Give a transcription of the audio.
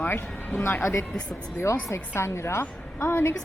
Var. Bunlar adetle satılıyor. 80 lira. Aa, ne güzel.